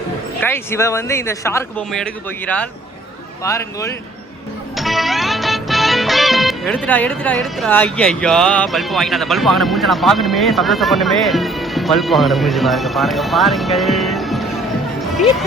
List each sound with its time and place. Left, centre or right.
0.4 s a man's voice: centre
4.8 s music: centre
15.1 s speech: centre